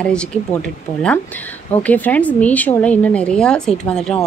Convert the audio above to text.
மேரேஜுக்கு போட்டுட்டு போகலாம். ஓகே ஃப்ரெண்ட்ஸ், மீஷோவில் இன்னும் நிறையா செட் வந்துட்டு.